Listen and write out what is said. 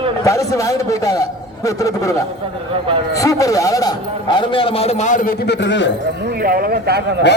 பரிசு வாங்கிட்டு போயிட்டாங்க. ஒத்துழைப்பு கொடுங்க. சூப்பர், அழடா, அருமையான மாடு, மாடு வெற்றி பெற்றது.